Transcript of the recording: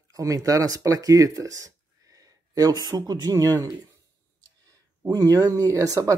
Aumentar as plaquetas. É o suco de inhame. O inhame, essa